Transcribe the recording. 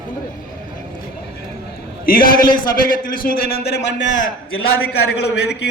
ಈಗಾಗಲೇ ಸಭೆಗೆ ತಿಳಿಸುವುದೇನೆಂದರೆ, ಮಾನ್ಯ ಜಿಲ್ಲಾಧಿಕಾರಿಗಳು ವೇದಿಕೆ.